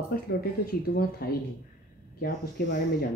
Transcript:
वापस लौटे तो चीतू वहाँ था ही नहीं। क्या आप उसके बारे में जानते?